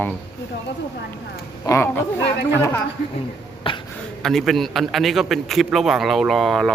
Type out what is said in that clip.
อู่ทองก็สุพรรณค่ะ อ๋อ ก็สุพรรณนู่นเลยค่ะ อันนี้ก็เป็นคลิประหว่างเรารอ